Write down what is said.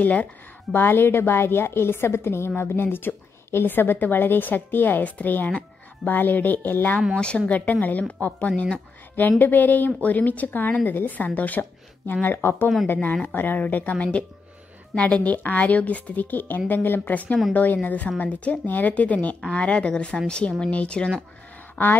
ചിലർ ബാലയുടെ ഭാര്യ എലിസബത്തിനെയും അഭിനന്ദിച്ചു. എലിസബത്ത് വളരെ ശക്തിയായ സ്ത്രീയാണ്. ബാലയുടെ എല്ലാ മോശം ഘട്ടങ്ങളിലും ഒപ്പം നിന്നു. രണ്ടുപേരെയും ഒരുമിച്ച് കാണുന്നതിൽ സന്തോഷം. ഞങ്ങൾ ഒപ്പമുണ്ടെന്നാണ് ഒരാളുടെ കമന്റ്. നടന്റെ ആരോഗ്യസ്ഥിതിക്ക് എന്തെങ്കിലും പ്രശ്നമുണ്ടോ എന്നത് സംബന്ധിച്ച് നേരത്തെ തന്നെ ആരാധകർ സംശയമുന്നയിച്ചിരുന്നു.